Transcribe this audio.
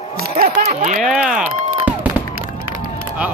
Yeah.